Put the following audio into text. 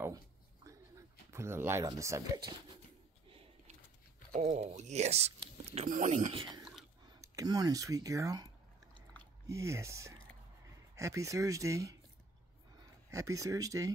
Oh, put a little light on the subject. Oh, yes. Good morning. Good morning, sweet girl. Yes. Happy Thursday. Happy Thursday.